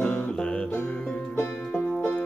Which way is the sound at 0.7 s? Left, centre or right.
Left.